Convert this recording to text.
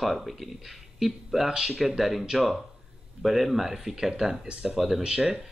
کار بگیرید. این بخشی که در اینجا برای معرفی کردن استفاده می‌شه.